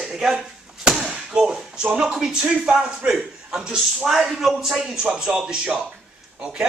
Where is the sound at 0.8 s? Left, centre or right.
Centre.